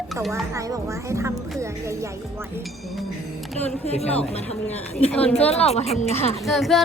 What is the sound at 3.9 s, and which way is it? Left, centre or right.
Speech, left.